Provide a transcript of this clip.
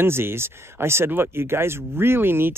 Menzies, I said, look, you guys really need